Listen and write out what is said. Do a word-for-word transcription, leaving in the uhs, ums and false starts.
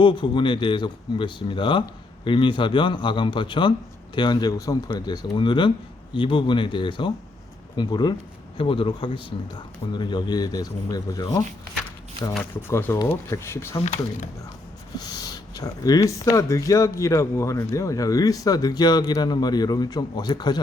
부분에 대해서 공부했습니다. 을미사변, 아관파천, 대한제국 선포에 대해서. 오늘은 이 부분에 대해서 공부를 해보도록 하겠습니다. 오늘은 여기에 대해서 공부해보죠. 자, 교과서 백십삼 쪽입니다. 자, 을사늑약이라고 하는데요. 자, 을사늑약이라는 말이 여러분 좀 어색하지